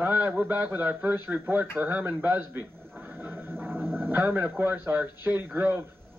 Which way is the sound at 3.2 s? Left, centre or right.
Right.